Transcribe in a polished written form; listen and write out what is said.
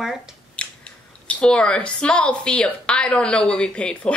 For a small fee of I don't know what we paid for.